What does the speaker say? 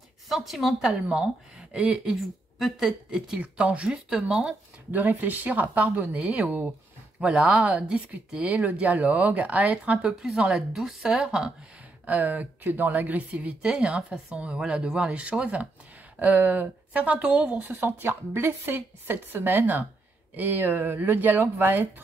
Sentimentalement, et peut-être est-il temps justement de réfléchir à pardonner, voilà, discuter, le dialogue, à être un peu plus dans la douceur que dans l'agressivité, hein, façon voilà, de voir les choses. Certains taureaux vont se sentir blessés cette semaine et le dialogue va être